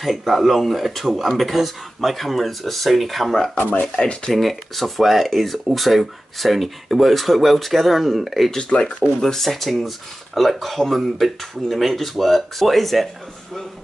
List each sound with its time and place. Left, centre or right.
0.0 s speech: centre
8.5 s speech: centre